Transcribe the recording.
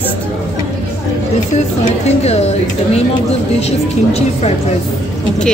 This is, I think, the name of this dish is kimchi fried rice. Okay.